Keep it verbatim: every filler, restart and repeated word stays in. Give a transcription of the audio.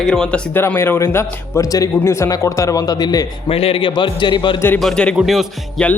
ಆಗಿರುವಂಥ ಸಿದ್ದರಾಮಯ್ಯರವರಿಂದ ಭರ್ಜರಿ good news ಅನ್ನ ಕೊಡ್ತಾ ಇರುವಂಥದ್ದು ಇಲ್ಲಿ ಮಹಿಳೆಯರಿಗೆ ಭರ್ಜರಿ ಭರ್ಜರಿ ಭರ್ಜರಿ ಗುಡ್ ನ್ಯೂಸ್. ಎಲ್ಲ.